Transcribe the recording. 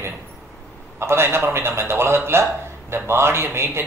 வேணும். அப்பதான் என்ன பண்ண முடியும், நம்ம இந்த உலகத்துல இந்த பாடியை மெயின்டைன்.